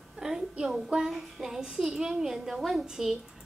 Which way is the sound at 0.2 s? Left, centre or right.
Centre.